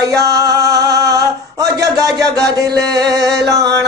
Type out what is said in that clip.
ओ जगह जगह दिल लाना।